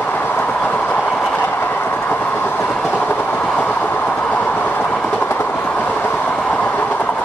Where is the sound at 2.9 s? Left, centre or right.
Left.